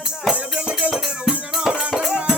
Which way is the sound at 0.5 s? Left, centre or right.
Right.